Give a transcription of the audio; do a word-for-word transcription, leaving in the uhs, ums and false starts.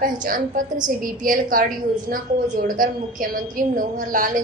पहचान पत्र से B P L card योजना को जोड़कर मुख्यमंत्री मनोहर लाल ने।